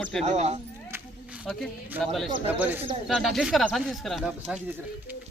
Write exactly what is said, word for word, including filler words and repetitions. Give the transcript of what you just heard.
Okay, డబ్బులు sir, తీసుకురా, సంచి తీసుకురా. సంచి తీసుకురా.